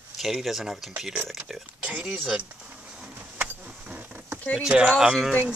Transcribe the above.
Katie doesn't have a computer that can do it. Katie's a... Katie draws you things.